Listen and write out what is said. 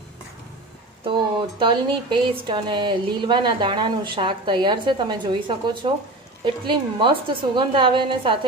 તો તલની પેસ્ટ અને લીલવાના દાણાનું શાક તૈયાર છે. તમે જોઈ શકો છો, એટલી મસ્ત સુગંધ આવે અને સાથે.